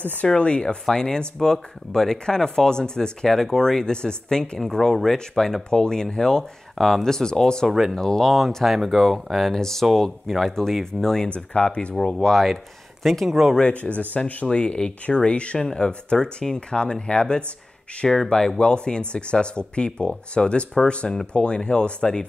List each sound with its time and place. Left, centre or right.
0.4 s speech: left
11.3 s speech: left
12.1 s speech: centre
13.6 s speech: left
18.0 s speech: centre
18.6 s speech: left